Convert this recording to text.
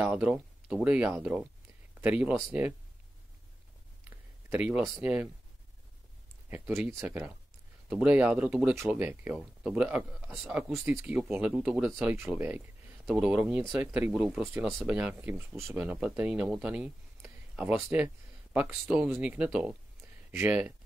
Jádro, to bude jádro, který vlastně, jak to říct, sakra, to bude jádro, to bude člověk, jo. To bude z akustického pohledu, to bude celý člověk. To budou rovnice, které budou prostě na sebe nějakým způsobem napletený, namotaný. A vlastně pak z toho vznikne to, že